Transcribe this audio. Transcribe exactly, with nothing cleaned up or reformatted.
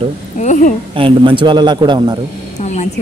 And మంచి వాళ్ళలా కూడా ఉన్నారు. మంచి.